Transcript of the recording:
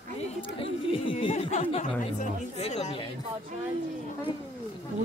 哎呦。